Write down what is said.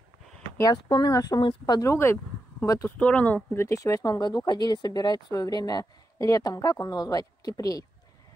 Я вспомнила, что мы с подругой в эту сторону в 2008 году ходили собирать в свое время летом, как он его звать, кипрей.